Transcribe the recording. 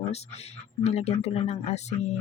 Nilagyan ko lang ng asin.